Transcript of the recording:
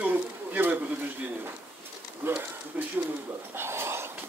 Первое предупреждение за запрещенный удар.